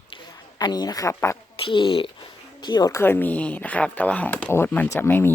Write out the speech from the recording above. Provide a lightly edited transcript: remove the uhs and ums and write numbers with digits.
อันนี้นะคะปลั๊กที่โอ๊ตเคยมีนะครับ แต่ว่าของโอ๊ตมันจะไม่มี